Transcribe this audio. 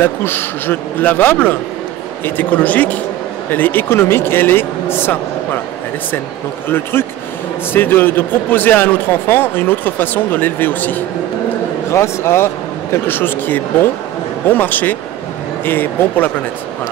La couche lavable est écologique, elle est économique, elle est saine. Voilà, elle est saine. Donc le truc, c'est de proposer à un autre enfant une autre façon de l'élever aussi, grâce à quelque chose qui est bon, bon marché et bon pour la planète. Voilà.